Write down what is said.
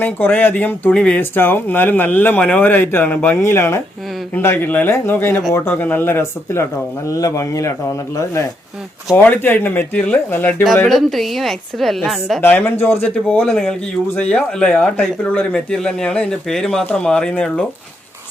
കുറെ അധികം തുണി വേസ്റ്റ് ആവും. എന്നാലും നല്ല മനോഹരമായിട്ടാണ്, ഭംഗിയിലാണ് ഉണ്ടാക്കിയിട്ടുള്ളത് അല്ലേ? നോക്കാം, അതിന്റെ ബോട്ടമൊക്കെ നല്ല രസത്തിലാട്ടോ, നല്ല ഭംഗിയിലാട്ടോ വന്നിട്ടുള്ളത് അല്ലേ? ക്വാളിറ്റി ആയിട്ട് മെറ്റീരിയൽ നല്ല അടിപൊളി. ഡബിളും ത്രീയും എക്സലും എല്ലാം ഉണ്ട്. ഡയമണ്ട് ജോർജറ്റ് പോലെ നിങ്ങൾക്ക് യൂസ് ചെയ്യാം അല്ലേ? ആ ടൈപ്പിലുള്ള ഒരു മെറ്റീരിയൽ തന്നെയാണ്. ഇതിന്റെ പേര് മാത്രം മാറിയെന്നേ ഉള്ളൂ.